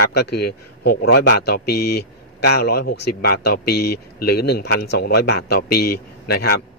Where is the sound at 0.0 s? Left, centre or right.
Left.